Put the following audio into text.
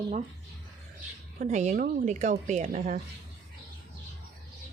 เนาะ เพิ่นให้หยังเนาะได้98นะคะ